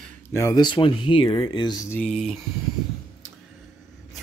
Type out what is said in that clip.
Now this one here is the